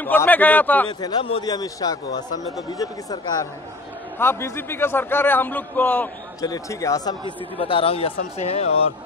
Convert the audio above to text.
Court में गया था। थे ना मोदी अमित शाह को, असम में तो बीजेपी की सरकार है। हाँ, बीजेपी का सरकार है, हम लोग। चलिए ठीक है, असम की स्थिति बता रहा हूँ, ये असम से है और।